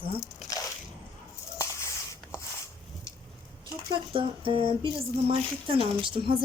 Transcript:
Toprak da birazını marketten almıştım. Hazır.